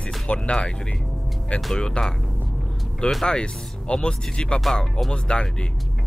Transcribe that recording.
This is Honda actually, and Toyota. Toyota is almost chichi papa, almost done already.